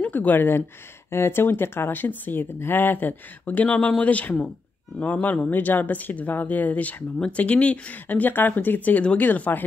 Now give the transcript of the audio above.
Akk igerdan ttawin tiqerracin, ttṣeyyiden. Ha-t-an. Wagi normalement d ajeḥmum. Normalement, mi yeǧǧa Rebbi ad skiddbeɣ, d ajeḥmum. Netta-gini, amek i qqareɣ-kent, d wagi d lferḥ.